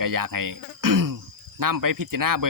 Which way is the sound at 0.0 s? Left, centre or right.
Right.